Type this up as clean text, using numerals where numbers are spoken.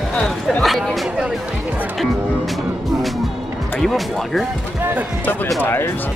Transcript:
Are you a vlogger? What's up with the tires?